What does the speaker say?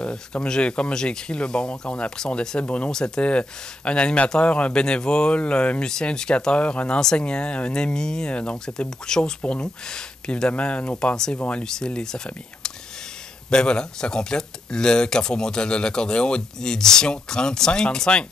Comme j'ai écrit, là, bon, quand on a appris son décès, Bruno, c'était un animateur, un bénévole, un musicien éducateur, un enseignant, un ami. Donc, c'était beaucoup de choses pour nous. Puis évidemment, nos pensées vont à Lucille et sa famille. Ben voilà, ça complète le Carrefour mondial de l'accordéon, édition 35. 35.